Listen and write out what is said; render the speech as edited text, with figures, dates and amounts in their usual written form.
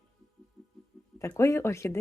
Такої орхідеї.